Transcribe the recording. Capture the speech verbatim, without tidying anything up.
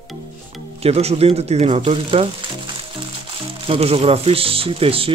Και εδώ σου δίνεται τη δυνατότητα να το ζωγραφίσεις είτε εσύ.